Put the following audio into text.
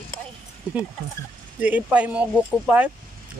Di ipay mo buko pie.